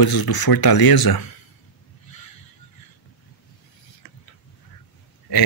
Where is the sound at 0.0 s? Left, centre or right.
Left.